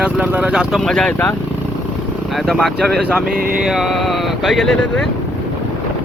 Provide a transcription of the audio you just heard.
असल्यावर जरा जास्त मजा येतात. नाही तर मागच्या वेळेस आम्ही काय गेलेले ते.